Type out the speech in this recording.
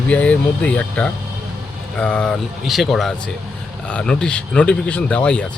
এর মধ্যেই একটা ইসে করা আছে, নোটিফিকেশন দেওয়াই আছে।